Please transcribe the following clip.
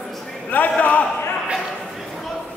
Bleib da!